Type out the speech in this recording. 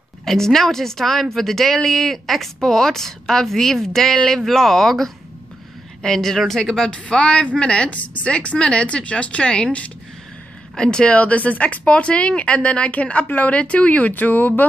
And now it is time for the daily export of the daily vlog. And it'll take about 5 minutes, 6 minutes, it just changed, until this is exporting, and then I can upload it to YouTube.